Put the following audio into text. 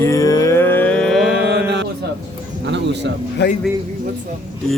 Yeah! Usap. Anong usap? Hi baby, what's up?